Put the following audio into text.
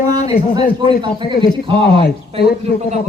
Exercise করি তার থেকে বেশি খাওয়া হয়, তাই অতিরিক্ত।